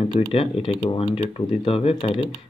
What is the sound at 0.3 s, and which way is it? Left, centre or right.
Speech, left.